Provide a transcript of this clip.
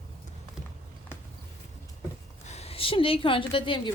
Şimdi ilk önce dediğim gibi